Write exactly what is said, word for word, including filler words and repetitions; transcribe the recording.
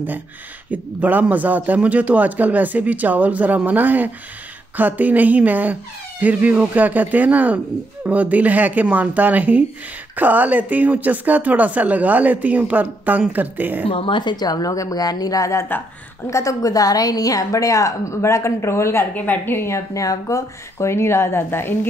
है, बड़ा मज़ा आता है। मुझे तो आजकल वैसे भी चावल ज़रा मना है, खाती नहीं मैं, फिर भी वो क्या कहते हैं ना, वो दिल है कि मानता नहीं, खा लेती हूँ, चस्का थोड़ा सा लगा लेती हूँ, पर तंग करते हैं। मामा से चावलों के बगैर नहीं रहा जाता, उनका तो गुजारा ही नहीं है। बड़े बड़ा कंट्रोल करके बैठी हुई हैं अपने आप को, कोई नहीं रहा जाता इनकी।